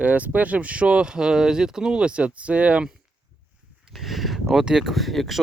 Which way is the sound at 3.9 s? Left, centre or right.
Centre.